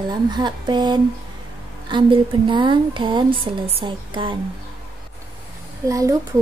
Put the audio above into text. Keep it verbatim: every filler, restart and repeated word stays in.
Dalam hakpen, ambil benang dan selesaikan. Lalu